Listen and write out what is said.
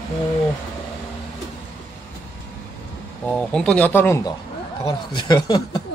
おー。あー、本当に当たるんだ。宝くじ。